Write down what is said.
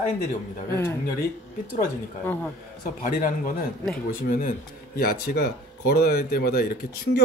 사인들이 옵니다. 왜? 정렬이 삐뚤어지니까요. 그래서 발이라는 거는 이렇게 보시면은 이 아치가 걸어다닐 때마다 이렇게 충격.